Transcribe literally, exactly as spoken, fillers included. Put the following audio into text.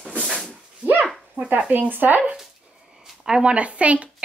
Yeah, with that being said, I want to thank